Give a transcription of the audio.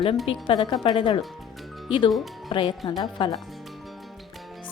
Olympic ಪದಕ ಪಡೆದಳು. ಇದು ಪ್ರಯತ್ನದ ಫಲ.